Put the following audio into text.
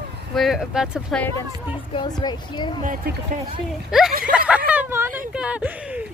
We're about to play against these girls right here. I'm gonna take a fat shit. Monica!